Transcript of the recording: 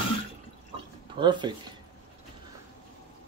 Perfect.